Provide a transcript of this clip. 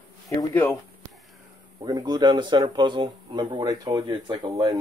Here we go. We're going to glue down the center puzzle. Remember what I told you, it's like a lens.